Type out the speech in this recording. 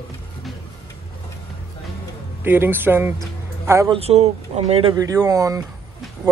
Tearing strength. I have also made a video on